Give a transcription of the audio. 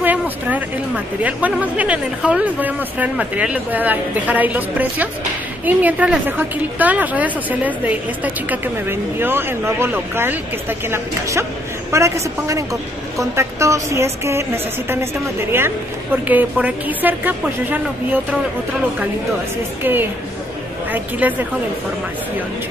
Voy a mostrar el material, bueno, más bien en el haul les voy a mostrar el material, les voy a dejar ahí los precios. Y mientras les dejo aquí todas las redes sociales de esta chica que me vendió el nuevo local que está aquí en la Picashop, para que se pongan en contacto si es que necesitan este material, porque por aquí cerca pues yo ya no vi otro localito, así es que aquí les dejo la información.